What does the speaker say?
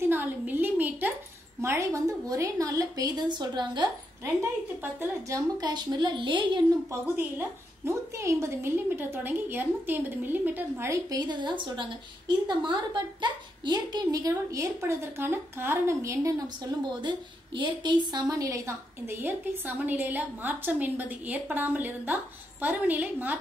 4 millimetre மழை வந்து ஒரே நாள்ல பெய்தது சொல்றாங்க. 2010 ஜம்மு காஷ்மீர்ல லே என்னும் பகுதியில 150 மில்லிமீட்டர் தொடங்கி 250 மில்லிமீட்டர் மழை பெய்ததுதான் சொல்றாங்க. இந்த மாறுபட்ட இயற்கை நிகழ்வு ஏற்படுவதற்கான காரணம் என்ன நாம் சொல்லும்போது இயற்கை சமநிலை தான். இந்த இயற்கை சமநிலையில மாற்றம் என்பது ஏற்படாமல் இருந்தா பருவநிலை மாற்றம்.